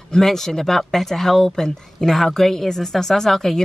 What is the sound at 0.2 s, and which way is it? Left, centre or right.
Speech, centre.